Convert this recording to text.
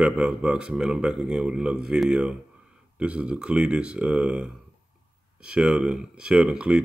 Trap House Boxing, man. I'm back again with another video. This is the Cletus, Sheldon Cletus.